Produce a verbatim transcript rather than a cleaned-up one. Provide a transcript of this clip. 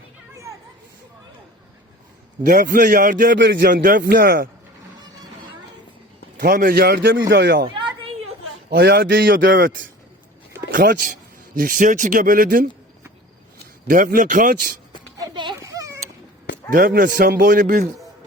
Defne yerde ebeleceksin Defne. Tamam, yerde miydi ayağı? Ayağı değiyordu. Ayağı değiyordu, evet. Kaç? Yükseğe çık ebeledin. Defne kaç? Ebe. Defne sen bu oyunu bil.